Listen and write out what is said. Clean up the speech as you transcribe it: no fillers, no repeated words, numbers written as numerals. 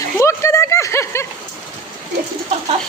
মুখটা দেখা।